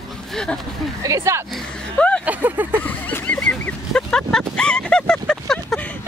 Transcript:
Okay, stop.